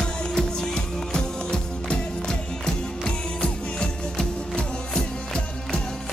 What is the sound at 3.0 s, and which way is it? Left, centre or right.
Music, left.